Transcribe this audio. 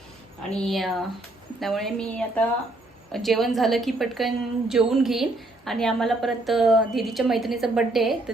आणि त्यामुळे मी आता जेवण झालं की पटकन जेवून घेईन आणि आम्हाला परत दीदीच्या मैत्रिणीचा बड्डे आहे तर.